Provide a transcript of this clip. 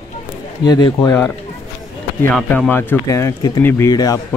ये देखो यार, यहाँ पे हम आ चुके हैं, कितनी भीड़ है आपको।